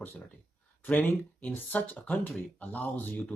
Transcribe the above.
Opportunity. Training in such a country allows you to